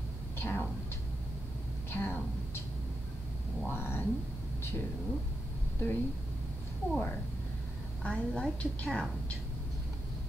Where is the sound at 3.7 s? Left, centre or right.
Left.